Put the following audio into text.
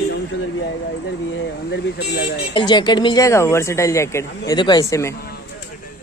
भी आएगा, इधर भी है, अंदर भी सब लगा है। जैकेट मिल जाएगा, वर्सेटाइल जैकेट, ये देखो ऐसे में।